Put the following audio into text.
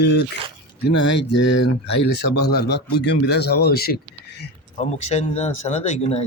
Günaydın. Hayırlı sabahlar. Bak bugün biraz hava ışık. Pamuk senden sana da günaydın.